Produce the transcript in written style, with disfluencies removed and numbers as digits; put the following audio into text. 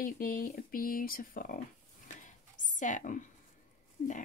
Absolutely beautiful. So there.